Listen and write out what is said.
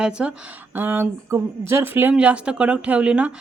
जर फ्लेम जास्त कडक ठेवली ना.